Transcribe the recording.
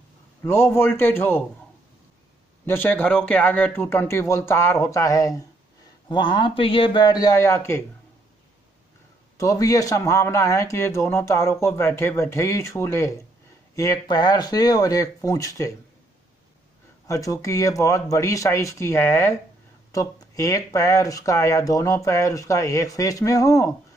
Low voltage हो, जैसे घरों के आगे 220 वोल्ट तार होता है, वहाँ पे ये बैठ जाए आके, तो भी ये संभावना है कि ये दोनों तारों को बैठे बैठे ही छू ले, एक पैर से और एक पूंछ से। और चूंकि ये बहुत बड़ी साइज की है तो एक पैर उसका या दोनों पैर उसका एक फेस में हो।